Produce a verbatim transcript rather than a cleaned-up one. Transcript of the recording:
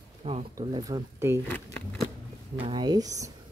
Pronto, levantei mais.